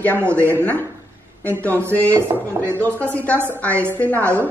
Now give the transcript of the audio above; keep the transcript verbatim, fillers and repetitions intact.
Moderna. Entonces pondré dos casitas a este lado.